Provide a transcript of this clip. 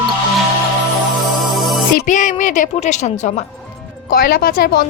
CPIM এর deputation জমা। কয়লা পাচার বন্ধ।